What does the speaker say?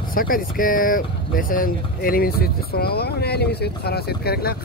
Saka diska, masalan, alyumin svet so'raganlar, mana alyumin svet, qora svet keraklar.